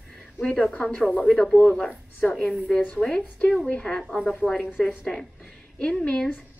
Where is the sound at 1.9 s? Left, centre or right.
Left.